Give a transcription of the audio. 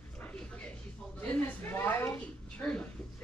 I keep forgetting she's holding Isn't this wild? Truly.